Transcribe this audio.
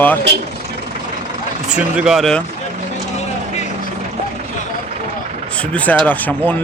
Var. Üçüncü qarın. Südü səhər axşam 10.